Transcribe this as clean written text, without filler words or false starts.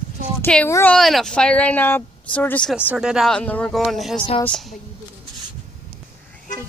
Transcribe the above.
Okay, we're all in a fight right now, so we're just gonna sort it out and then we're going to his house. But you didn't.